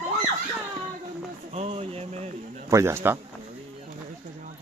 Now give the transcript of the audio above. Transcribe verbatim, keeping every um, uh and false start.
Pues ya está.